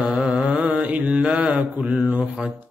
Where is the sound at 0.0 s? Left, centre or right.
Right.